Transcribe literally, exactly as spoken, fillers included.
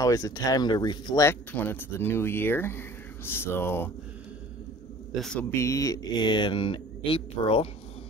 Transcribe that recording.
Always a time to reflect when it's the new year. So this will be in April.